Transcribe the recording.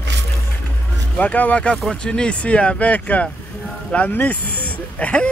Waka Waka continue ici avec la Miss.